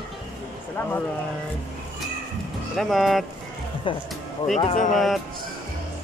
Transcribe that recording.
Salamat. Alright. Salamat. Thank you so much.